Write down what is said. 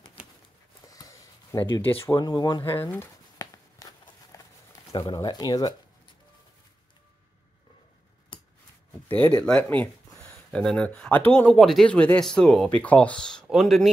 Can I do this one with one hand? It's not going to let me, is it? It did, it let me. And then I don't know what it is with this though, because underneath